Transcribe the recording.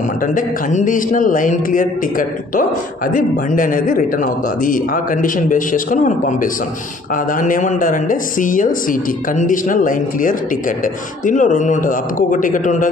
అంటే conditional line clear టికెట్తో అది బండి అనేది రిటర్న్ అవుతుంది. ఆ కండిషన్ బేస్ చేసుకొని మనం పంపిస్తాం. దాన్ని ఏమంటారంటే CLCT, conditional line clear ticket. దీనిలో రెండు ఉంటుంది, అప్కు ఒక టికెట్ ఉంటుంది.